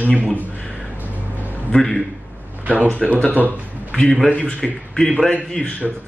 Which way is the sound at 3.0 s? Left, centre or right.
Centre.